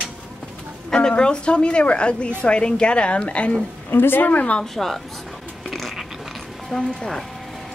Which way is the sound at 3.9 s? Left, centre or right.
Left.